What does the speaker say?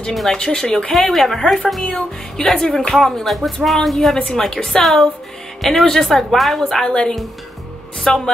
Me like, Trish, are you okay? We haven't heard from you. You guys even call me like, what's wrong? You haven't seemed like yourself. And it was just like, why was I letting so much